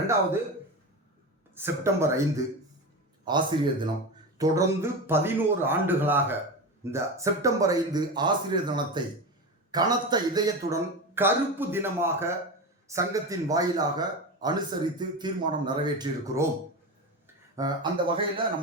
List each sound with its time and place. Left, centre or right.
1.5 s a man's voice: centre